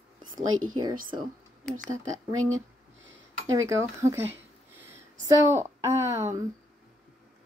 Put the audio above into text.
It's light here, so there's not that ring. There we go. Okay. So,